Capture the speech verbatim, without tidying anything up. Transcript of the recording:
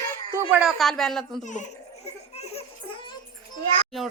ತೂಗ್ಬೇಡ, ಕಾಲ್ ಬ್ಯಾನ್ಲತ್ತಂತ ಬಿಡು.